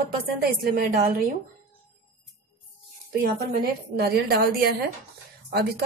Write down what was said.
पसंद है, इसलिए मैं डाल रही हूँ। तो यहाँ पर मैंने नारियल डाल दिया है। अब इसका